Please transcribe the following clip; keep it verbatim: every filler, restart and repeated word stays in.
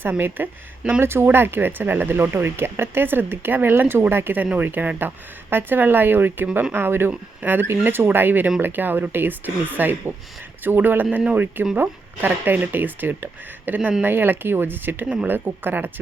സമയത്ത് നമ്മൾ ചൂടാക്കി വെച്ച വെള്ളത്തിലോട്ട് ഒഴിക്കുക. പ്രത്യേകം ശ്രദ്ധിക്കുക, വെള്ളം ചൂടാക്കി തന്നെ ഒഴിക്കണം കേട്ടോ. പച്ചവെള്ളമായി ഒഴിക്കുമ്പം ആ ഒരു അത് പിന്നെ ചൂടായി വരുമ്പോഴേക്കും ആ ഒരു ടേസ്റ്റ് മിസ്സായി പോകും. ചൂടുവെള്ളം തന്നെ ഒഴിക്കുമ്പോൾ കറക്റ്റ് അതിന്റെ ടേസ്റ്റ് കിട്ടും. എന്നിട്ട് നന്നായി ഇളക്കി യോജിച്ചിട്ട് നമ്മൾ കുക്കർ അടച്ച്.